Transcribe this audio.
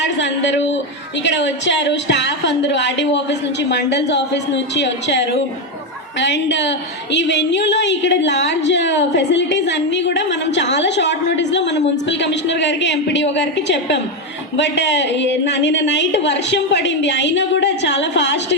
అందరూ ఇక్కడ వచ్చారు. స్టాఫ్ అందరూ ఆర్డీఓ ఆఫీస్ నుంచి, మండల్స్ ఆఫీస్ నుంచి వచ్చారు. అండ్ ఈ వెన్యూలో ఇక్కడ లార్జ్ ఫెసిలిటీస్ అన్నీ కూడా మనం చాలా షార్ట్ నోటీస్లో మన మున్సిపల్ కమిషనర్ గారికి, ఎంపీడీఓ గారికి చెప్పాం. బట్ నిన్న నైట్ వర్షం పడింది, అయినా కూడా చాలా ఫాస్ట్గా.